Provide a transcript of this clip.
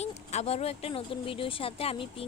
আবারও একটা নতুন ভিডিওর সাথে আমি।